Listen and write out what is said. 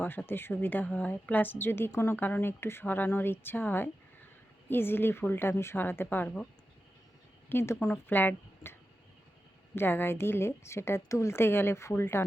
বসাতে সুবিধা হয়। প্লাস যদি কোনো কারণে একটু সরানোর ইচ্ছা হয়, ইজিলি ফুলটা আমি সরাতে পারবো। কিন্তু কোনো ফ্ল্যাট জায়গায় দিলে সেটা তুলতে গেলে ফুলটা।